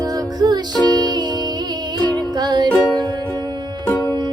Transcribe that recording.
খুশির কারণ।